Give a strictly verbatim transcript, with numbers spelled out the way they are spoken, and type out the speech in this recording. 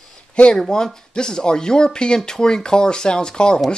Hey everyone, this is our European Touring Car Sounds car horn.